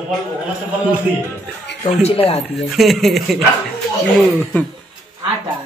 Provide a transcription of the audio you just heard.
Cauchy लगाती है? आटा।